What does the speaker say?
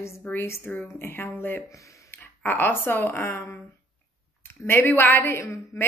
Just breeze through and handle it. I also, maybe why I didn't.